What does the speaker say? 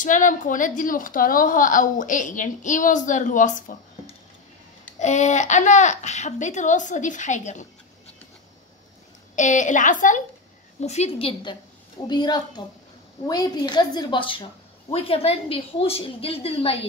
اشمعنى المكونات دي اللي مختاراها، أو إيه يعني إيه مصدر الوصفة. أنا حبيت الوصفة دي في حاجة. العسل مفيد جدا وبيرطب وبيغذي البشرة وكمان بيحوش الجلد الميت.